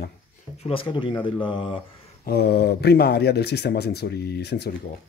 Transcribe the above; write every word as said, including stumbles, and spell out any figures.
Sulla scatolina della uh, primaria del sistema sensori, sensori corpo.